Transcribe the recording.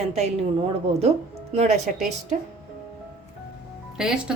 ಅಂತ ಇಲ್ಲಿ ನೀವು ನೋಡ್ಬೋದು. ನೋಡಶ ಟೇಸ್ಟ್. ಟೇಸ್ಟ್.